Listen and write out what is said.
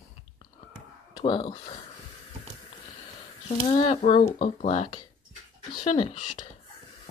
12. So now that row of black is finished.